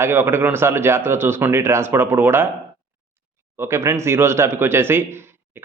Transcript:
అలాగే ఒకటికి రెండు సార్లు జాగ్రత్తగా చూసుకోండి ట్రాన్స్పోర్ట్ అప్పుడు కూడా. ఓకే ఫ్రెండ్స్, ఈరోజు టాపిక్ వచ్చేసి.